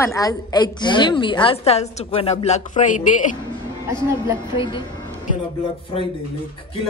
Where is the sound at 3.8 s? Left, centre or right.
Centre.